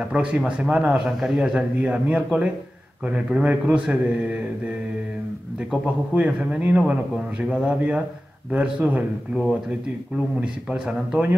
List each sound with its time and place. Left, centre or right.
0.0 s a man's voice: centre
5.7 s a man's voice: centre
10.4 s a man's voice: centre